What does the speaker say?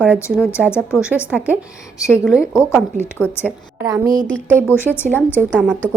করার জন্য যা যা প্রসেস থাকে সেগুলোই ও কমপ্লিট করছে। আর আমি এই দিকটায় বসেছিলাম, যেহেতু আমার তো।